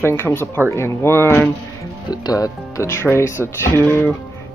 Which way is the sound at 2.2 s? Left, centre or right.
Left.